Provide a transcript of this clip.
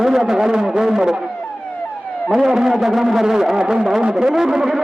காளியம்மன் கோயில் மாடு. மரியாதை கிராமத்தார்கள்.